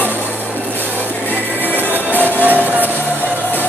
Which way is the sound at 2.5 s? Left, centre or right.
Right.